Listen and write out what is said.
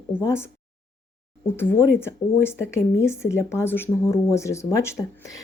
У вас утворюється ось таке місце для пазушного розрізу. Бачите?